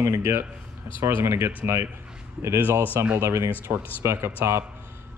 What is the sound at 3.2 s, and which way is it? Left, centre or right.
Speech, right.